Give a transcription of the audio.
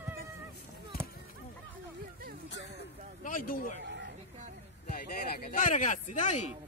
Noi due! Dai, dai, raga, dai. Dai ragazzi, dai!